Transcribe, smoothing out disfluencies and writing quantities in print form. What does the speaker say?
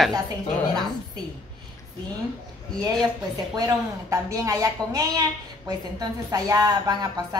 En general, sí. Sí. Y ellos pues se fueron también allá con ella, pues entonces allá van a pasar.